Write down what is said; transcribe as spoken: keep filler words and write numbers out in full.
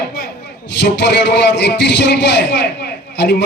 Super रेडवर एकतीसशे रुपये आणि.